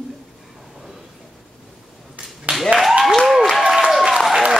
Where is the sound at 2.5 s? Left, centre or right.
Right.